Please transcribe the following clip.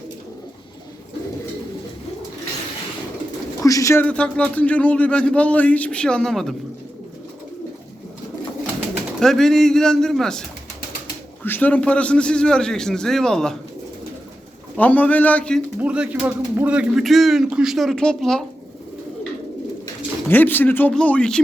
Kuş içeride takla atınca ne oluyor? Ben vallahi hiçbir şey anlamadım. He, beni ilgilendirmez. Kuşların parasını siz vereceksiniz, eyvallah. Ama ve lakin buradaki, bakın buradaki bütün kuşları topla. Hepsini topla, o 2